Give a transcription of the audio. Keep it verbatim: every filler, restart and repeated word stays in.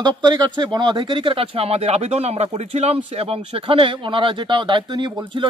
দপ্তরের কাছে, বন আধিকারিকের কাছে আমাদের আবেদন আমরা করেছিলাম এবং সেখানে ওনারা যেটা দায়িত্ব নিয়ে বলছিল।